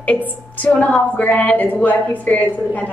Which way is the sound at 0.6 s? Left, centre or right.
Left.